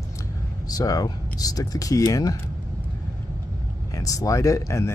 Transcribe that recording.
So stick the key in and slide it, and